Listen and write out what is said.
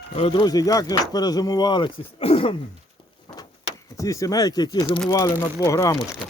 Друзі, як же ж перезимували ці сімейки, які зимували на двох рамочках.